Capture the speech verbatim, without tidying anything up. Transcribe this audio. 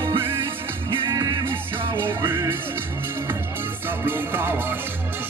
Być, nie musiało być. Zaplątałaś.